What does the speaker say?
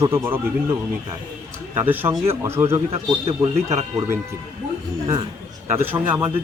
ছোট বড় বিভিন্ন ভূমিকায়, তাদের সঙ্গে অসহযোগিতা করতে বললেই তারা করবেন কিনা, হ্যাঁ, তাদের সঙ্গে আমাদের।